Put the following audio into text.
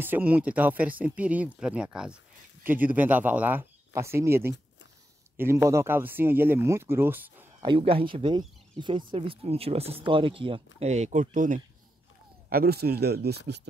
Cresceu muito, ele tava oferecendo perigo pra minha casa. Porque dia do vendaval lá, passei medo, hein? Ele embodocava assim, e ele é muito grosso. Aí o Garrincha veio e fez esse serviço pra mim, tirou essa história aqui, ó. É, cortou, né? A grossura dos